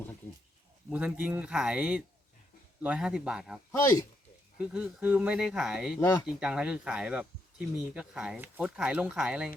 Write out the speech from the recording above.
มูซันกิงขาย150 บาทครับ เฮ้ย คือไม่ได้ขาย เหรอ จริงจังนะคือขายแบบที่มีก็ขายโพสต์ขายลงขายอะไร